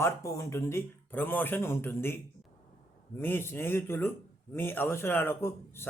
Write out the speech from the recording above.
మార్పు ఉంటుంది, ప్రమోషన్ ఉంటుంది. మీ స్నేహితులు మీ అవసరాలకు.